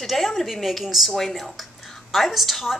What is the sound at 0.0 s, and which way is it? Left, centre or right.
A woman's voice, centre.